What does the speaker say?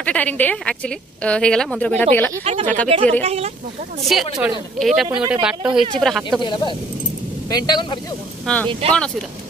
ଟାୟାରିଂ day actually ହେଇଗଲା, ମନ୍ଦିର ବେଢା ବି ହେଇଗଲା, ଜାଗା ବି କ୍ଲିୟର ହେଇଗଲା। ସିଏ ଚଳିବ। ଏଇଟା ପୁଣି ଗୋଟେ ବାଟ ହେଇଛି ପୁରା ହାତ। ପେଣ୍ଟାଗନ ଭାବିଛି। ହଁ, କଣ ଅସୁବିଧା?